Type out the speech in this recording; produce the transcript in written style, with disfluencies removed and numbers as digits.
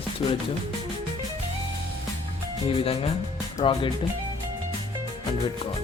చూడొచ్చు, ఈ విధంగా రాకెట్ అంటుపెట్టుకోవాలి.